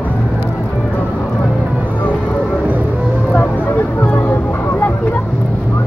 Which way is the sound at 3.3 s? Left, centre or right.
Left.